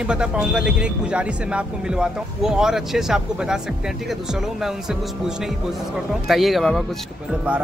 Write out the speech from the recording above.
नहीं बता पाऊंगा, लेकिन एक पुजारी से मैं आपको मिलवाता हूँ, वो और अच्छे से आपको बता सकते हैं, ठीक है। तो चलो मैं उनसे कुछ पूछने की कोशिश करता हूँ। बताइएगा बाबा कुछ। पहले 12।